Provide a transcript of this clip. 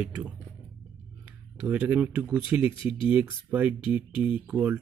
Two. তো এটাকে আমি একটু গুছিয়ে লিখছি, dx by dt equal.